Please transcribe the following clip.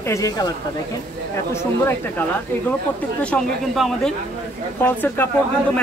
এই যে কালারটা দেখেন, এত সুন্দর একটা কালার। এগুলো প্রত্যেকটার সঙ্গে কিন্তু আমাদের ফলসের কাপড় কিন্তু।